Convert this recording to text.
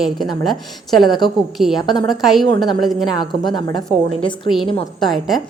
ആയിരിക്കും നമ്മൾ ചിലതൊക്കെ കുക്ക് ചെയ്യുക. അപ്പോൾ നമ്മുടെ കൈ കൊണ്ട് നമ്മളിതിങ്ങനെ ആക്കുമ്പോൾ നമ്മുടെ ഫോണിന്റെ സ്ക്രീന് മൊത്തമായിട്ട്